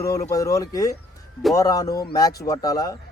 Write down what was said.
రోజులు 10 రోజులకి బోరాను మ్యాక్స్ కొట్టాలా.